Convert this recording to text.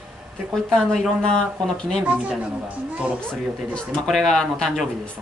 で、こういったいろんなこの記念日みたいなのが登録する予定でして、これが誕生日です。